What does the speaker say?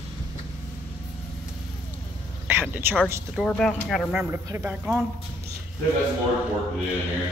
I had to charge the doorbell. I got to remember to put it back on. Still got some more work to do in here.